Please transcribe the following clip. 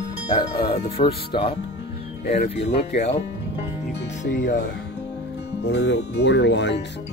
At the first stop, and if you look out, you can see one of the water lines.